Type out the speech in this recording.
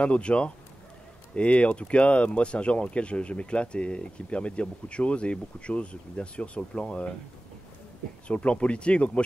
D'autres genres. Et en tout cas, moi, c'est un genre dans lequel je m'éclate et qui me permet de dire beaucoup de choses, et beaucoup de choses, bien sûr, sur le plan politique. Donc moi,